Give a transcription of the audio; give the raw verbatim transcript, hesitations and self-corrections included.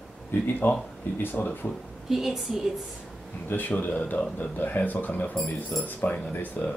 You eat all? He eats all the food. He eats, he eats. Mm, just show the, the, the, the hairs all coming out from his uh, spine. Uh, that's the.